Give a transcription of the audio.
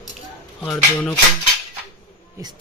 और दोनों को इस।